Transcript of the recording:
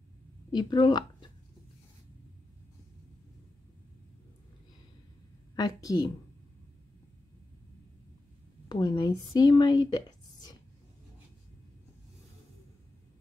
E pro lado. Aqui, põe lá em cima e desce.